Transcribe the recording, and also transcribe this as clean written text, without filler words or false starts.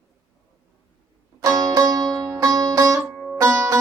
(no speech)